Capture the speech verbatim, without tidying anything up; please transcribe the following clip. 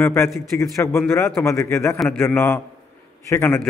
Homeopathic চিকিৎসক বন্ধুরা, তোমাদেরকে দেখানোর জন্য, শেখানোর জন্য।